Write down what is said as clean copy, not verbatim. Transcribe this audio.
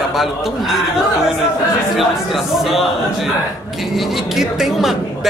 Trabalho tão lindo do Túlio, de ilustração, e que tem uma